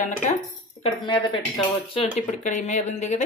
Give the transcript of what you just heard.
కనుక ఇక్కడ మీద పెట్టుకోవచ్చు. అంటే ఇప్పుడు ఇక్కడ మీద ఉంది కదా.